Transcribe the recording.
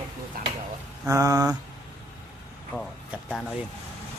ดูตามเดี๋ยวอะ ก็จัดการเอาเอง